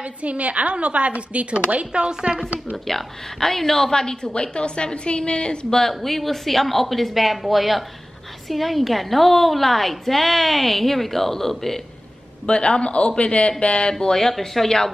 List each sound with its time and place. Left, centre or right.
0.0 s speech: right
1.9 s speech: right
2.9 s speech: centre
3.9 s a woman's voice: left
4.3 s a man's voice: left
5.9 s a woman's voice: centre
12.4 s a man's voice: left
14.1 s speech: centre